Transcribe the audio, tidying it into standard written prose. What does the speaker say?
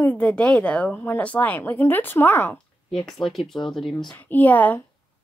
The day though, when it's light. We can do it tomorrow. Yeah, 'cause light keeps away all the demons. Yeah.